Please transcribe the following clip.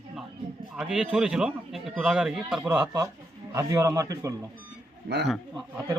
না, আগে এ চড়েছিল একটু রাগারাগি, তারপরে হাত দিয়ে ওরা মারপিট করলো। মানে হাতের।